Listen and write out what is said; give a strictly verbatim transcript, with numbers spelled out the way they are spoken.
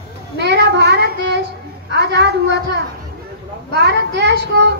मेरा भारत देश आज़ाद हुआ था। भारत देश को।